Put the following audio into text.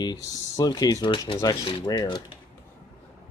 Slipcase version is actually rare.